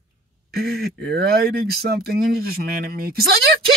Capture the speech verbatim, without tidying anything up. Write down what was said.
You're writing something and you're just mad at me. Because, like, you're